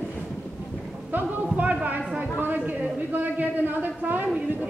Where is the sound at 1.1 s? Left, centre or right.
Right.